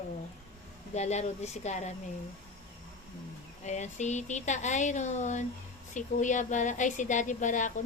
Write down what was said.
Lalaro din si Caramel. Ayan si Tita Iron, si Kuya Bara, ay si Daddy Barako.